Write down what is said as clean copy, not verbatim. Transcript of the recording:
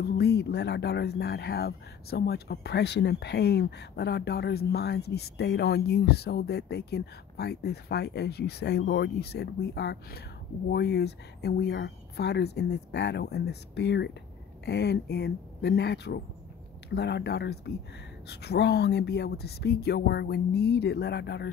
Lead. Let our daughters not have so much oppression and pain. Let our daughters' minds be stayed on you so that they can fight this fight as you say, Lord. You said we are warriors and we are fighters in this battle in the spirit and in the natural. Let our daughters be strong and be able to speak your word when needed. Let our daughters